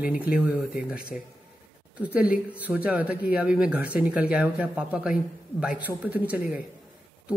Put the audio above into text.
निकले हुए होते हैं घर से। तो उसने सोचा होता कि अभी मैं घर से निकल के आया हूँ, क्या पापा कहीं बाइक शॉप पे तो नहीं चले गए। तो।